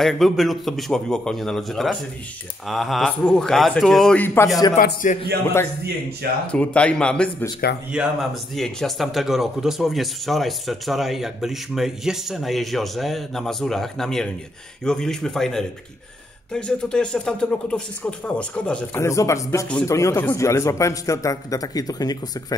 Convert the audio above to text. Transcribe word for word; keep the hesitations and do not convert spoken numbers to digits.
A jak byłby lód, to byś łowił okonie na lodzie No teraz? oczywiście. Aha. Posłuchaj, a tu i patrzcie, ja mam, patrzcie. bo Ja mam tak zdjęcia. Tutaj mamy Zbyszka. Ja mam zdjęcia z tamtego roku, dosłownie z wczoraj, z przedwczoraj, jak byliśmy jeszcze na jeziorze, na Mazurach, na Mielnie i łowiliśmy fajne rybki. Także tutaj jeszcze w tamtym roku to wszystko trwało. Szkoda, że w tym roku Ale zobacz, Zbyszku, to nie o to chodzi, ale złapałem ci na, na, na takiej trochę niekonsekwencji.